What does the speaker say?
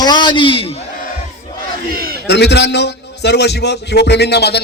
भवानी. तर मित्रांनो, सर्व शिवप्रेमींना माझा.